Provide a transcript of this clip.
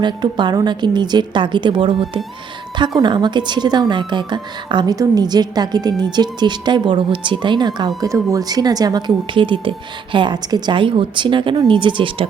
একটু পারো নাকি নিজের তাগিদে বড় হতে? থাকো না, আমাকে ছেড়ে দাও না একা একা। আমি তো নিজের তাগিদে নিজের চেষ্টায় বড় হচ্ছি, তাই না? কাউকে তো বলছি না যে আমাকে উঠিয়ে দিতে। হ্যাঁ, আজকে যাই হচ্ছি না কেন নিজে চেষ্টা।